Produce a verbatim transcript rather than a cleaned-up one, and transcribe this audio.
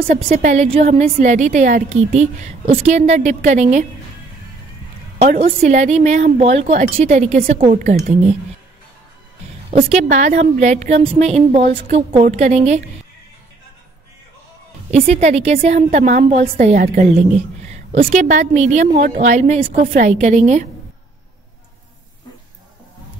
सबसे पहले जो हमने स्लरी तैयार की थी उसके अंदर डिप करेंगे और उस स्लरी में हम बॉल को अच्छी तरीके से कोट कर देंगे। उसके बाद हम ब्रेड क्रम्स में इन बॉल्स को कोट करेंगे। इसी तरीके से हम तमाम बॉल्स तैयार कर लेंगे। उसके बाद medium hot oil में इसको फ्राई करेंगे।